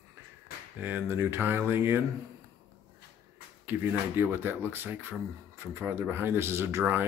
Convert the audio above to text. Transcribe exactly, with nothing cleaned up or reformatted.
And the new tiling in. Give you an idea what that looks like from, from farther behind. This is a dry.